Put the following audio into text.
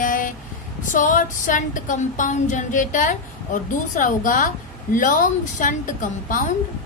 है short shunt compound generator और दूसरा होगा long shunt compound.